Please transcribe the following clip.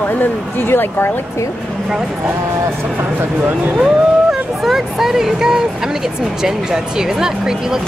And then do you do garlic too? Garlic and stuff? Sometimes I do onion. Ooh, I'm so excited, you guys. I'm going to get some ginger too. Isn't that creepy looking?